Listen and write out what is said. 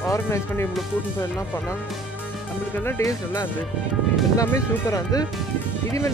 Organise பண்ணி இவ்வளோ கூட்டின்னு போய் எல்லாம் பண்ணால் நம்மளுக்கு எல்லாம் டேஸ்ட் நல்லா இருந்தது, எல்லாமே சூப்பராக இருந்து. இதேமாதிரி.